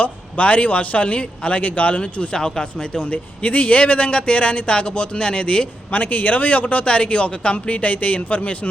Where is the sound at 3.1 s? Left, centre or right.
Left.